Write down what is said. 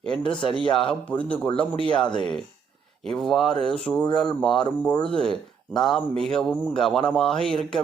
என்று சரியாக புரிந்து கொள்ள முடியாது. இவ்வாறு சூழல் மாறும்பொழுது நாம் மிகவும் கவனமாக இருக்க.